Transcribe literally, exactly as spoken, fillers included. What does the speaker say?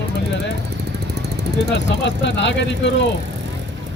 ಬಂದಿದ್ದಾರೆ. ಇದನ್ನ ಸಮಸ್ತ ನಾಗರಿಕರು.